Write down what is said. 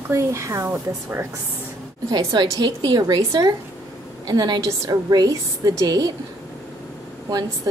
How this works. Okay, so I take the eraser and then I just erase the date once the